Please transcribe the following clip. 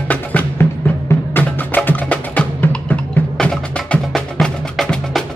(no speech)